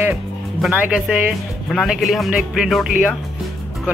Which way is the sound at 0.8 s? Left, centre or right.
Centre.